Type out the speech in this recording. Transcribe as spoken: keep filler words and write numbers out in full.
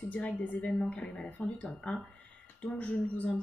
Directe des événements qui arrivent à la fin du tome un. Donc je ne vous en